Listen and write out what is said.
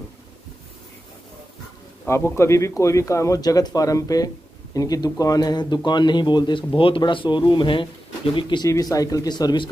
आपको कभी भी कोई भी काम हो, जगत फार्म पे इनकी दुकान है, दुकान नहीं बोलते इसको, बहुत बड़ा शोरूम है जो कि किसी भी साइकिल की सर्विस।